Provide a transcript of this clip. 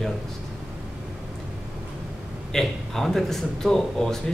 Prijatnost. E, a onda kad sam to osmislio,